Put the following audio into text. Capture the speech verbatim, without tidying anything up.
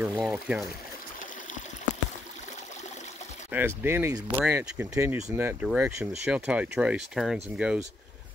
Laurel County. As Denny's Branch continues in that direction, the Shelltide Trace turns and goes